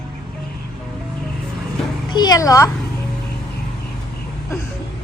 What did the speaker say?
พี่เย็นเหรอ?